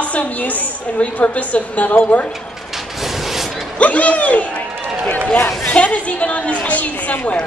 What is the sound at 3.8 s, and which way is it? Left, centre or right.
Speech, left.